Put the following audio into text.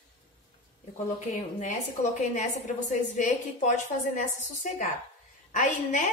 Eu coloquei nessa e coloquei nessa pra vocês verem que pode fazer nessa sossegado. Aí,